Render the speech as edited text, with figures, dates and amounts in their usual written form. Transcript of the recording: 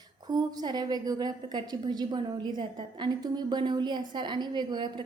खूप साऱ्या वेगवेगळ्या प्रकारची भजी बनवली जातात आणि तुम्ही बनवली असाल आणि वेगवेगळ्या.